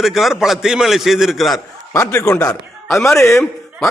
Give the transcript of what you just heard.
இருக்கிறார், பல தீமைகளை செய்திருக்கிறார், மாற்றிக்கொண்டார். அது மாதிரி.